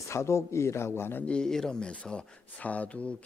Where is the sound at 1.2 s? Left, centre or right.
Centre.